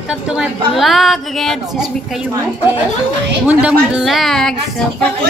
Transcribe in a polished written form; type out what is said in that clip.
Welcome to my vlog again. This is me kayo Mundong Vlog. So for